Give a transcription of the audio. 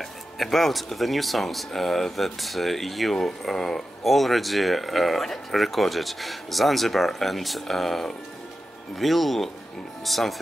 About the new songs that you already recorded, Zanzibar, and will something.